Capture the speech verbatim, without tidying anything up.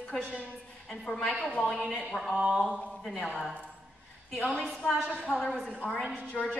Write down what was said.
Cushions, and Formica wall unit were all vanilla. The only splash of color was an orange Georgia.